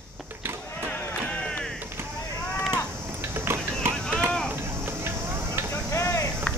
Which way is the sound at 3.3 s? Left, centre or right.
Right.